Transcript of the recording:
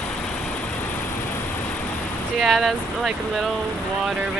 So yeah, there's like little water.